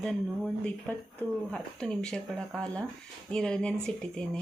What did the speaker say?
ಅದನ್ನು ಒಂದು 20-10 ನಿಮಿಷಗಳ ಕಾಲ ನೀರಲ್ಲಿ ನೆನೆಸಿಟ್ಟಿದ್ದೇನೆ.